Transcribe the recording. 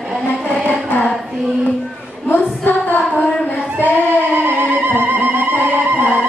أنا يا كافي، مصطفى حرمة بيتك أنا يا.